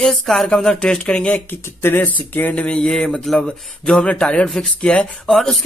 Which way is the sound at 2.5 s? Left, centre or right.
Left.